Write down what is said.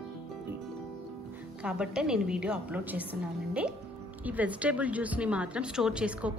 కాబట్టే నేను video upload చేస్తున్నానండి. ఈ వెజిటేబుల్ జ్యూస్ని మాత్రం స్టోర్ చేసుకో.